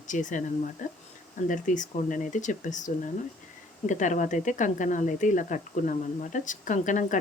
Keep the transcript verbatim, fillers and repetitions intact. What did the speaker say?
ఇచ్చేసాను అనమాట. అందరు తీసుకోండి అని అయితే చెప్పేస్తున్నాను. ఇంకా తర్వాత అయితే కంకణాలు అయితే ఇలా కట్టుకున్నాం అనమాట. కంకణం.